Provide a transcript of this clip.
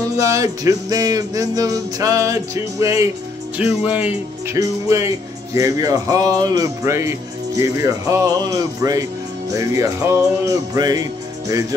Life to live and no time to wait, to wait, to wait. Give your heart a break, give your heart a break, give your heart a break. It's